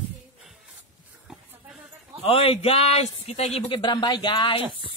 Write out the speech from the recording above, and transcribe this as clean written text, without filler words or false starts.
Oi guys, kita lagi Bukit Berambai guys.